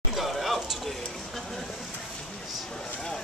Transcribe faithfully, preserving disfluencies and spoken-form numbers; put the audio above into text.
You got out today.